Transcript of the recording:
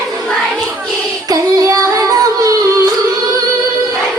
കല്യാണം.